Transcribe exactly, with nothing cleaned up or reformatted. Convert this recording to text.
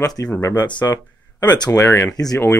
Enough to even remember that stuff. I bet Tolarian, he's the only